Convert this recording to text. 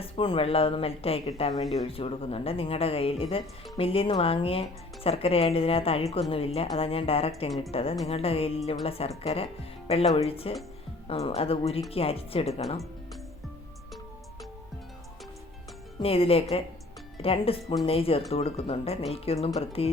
Spoon വെള്ളം ഒന്ന് മെൽറ്റായി കിട്ടാൻ വേണ്ടി ഒഴിച്ചു കൊടുക്കുന്നുണ്ട്. നിങ്ങളുടെ കയ്യിൽ ഇത് മില്ലിൽ നിന്ന് വാങ്ങിയ ശർക്കരയായതുകൊണ്ട് ഇതിനകത്ത് അഴുക്കൊന്നുമില്ല, അതാണ് ഞാൻ ഡയറക്റ്റ് അങ്ങ് ഇട്ടത്. നിങ്ങളുടെ കയ്യിലുള്ള ശർക്കര വെള്ളം ഒഴിച്ച് അത് ഉരുക്കി അരിച്ചെടുക്കണം. ഇനി ഇതിലേക്ക് 2 സ്പൂൺ നെയ്യ് ചേർത്ത് കൊടുക്കുന്നുണ്ട്. നെയ്ക്കൊന്നും പ്രത്യേകിച്ച്